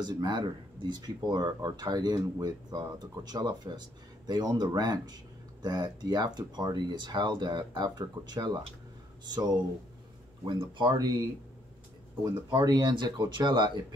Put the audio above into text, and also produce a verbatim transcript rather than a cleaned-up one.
Doesn't matter. These people are, are tied in with uh, the Coachella Fest. They own the ranch that the after party is held at after Coachella. So when the party when the party ends at Coachella, it